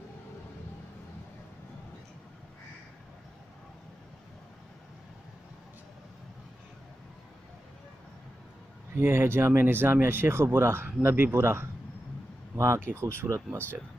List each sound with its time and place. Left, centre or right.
8.9 s speech: right